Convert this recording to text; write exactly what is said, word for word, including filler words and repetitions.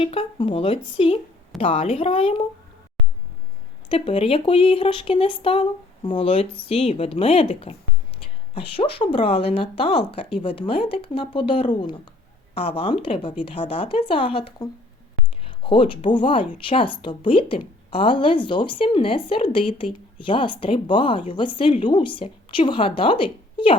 Молодці. Далі граємо. Тепер якої іграшки не стало? Молодці, ведмедика. А що ж обрали Наталка і ведмедик на подарунок? А вам треба відгадати загадку. Хоч буваю часто битим, але зовсім не сердитий. Я стрибаю, веселюся. Чи вгадали, я?